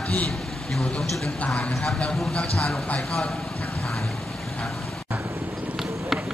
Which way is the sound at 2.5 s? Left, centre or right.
Centre.